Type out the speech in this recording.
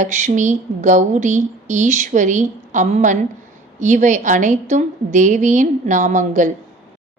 லக்ஷ்மி, கௌரி, ஈஸ்வரி, அம்மன் இவை அனைத்தும் தேவியின் நாமங்கள்.